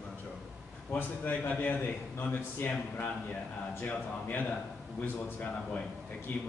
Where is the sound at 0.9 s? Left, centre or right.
Left.